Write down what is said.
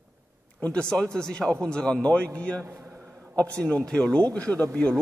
Und es sollte sich auch unserer Neugier, ob sie nun theologisch oder biologisch